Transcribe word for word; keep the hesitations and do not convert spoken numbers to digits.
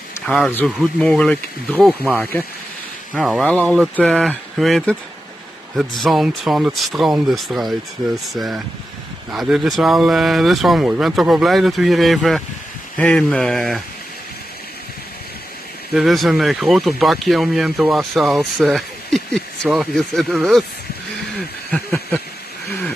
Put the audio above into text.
Haar zo goed mogelijk droog maken. Nou, wel al het, uh, hoe heet het? Het zand van het strand is eruit. Dus uh, nou, dit is wel, uh, dit is wel mooi. Ik ben toch wel blij dat we hier even heen... Uh, dit is een uh, groter bakje om je in te wassen als uh, iets waar je in de bus.